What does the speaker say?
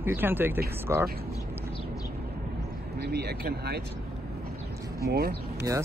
You can take the scarf. Maybe I can hide more. Yes.